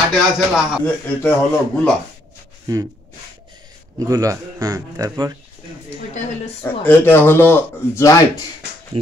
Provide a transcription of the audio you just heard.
আছে লাহা। এটা হলো গুলা। গুলা, হ্যাঁ, তারপর এটা হলো জাইট।